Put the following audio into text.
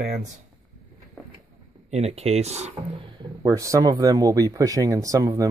Fans in a case where some of them will be pushing and some of them